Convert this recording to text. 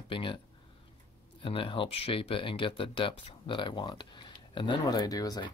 It, and that helps shape it and get the depth that I want. And then what I do is I